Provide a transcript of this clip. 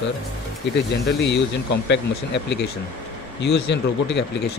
It is generally used in compact machine application. Used in robotic application.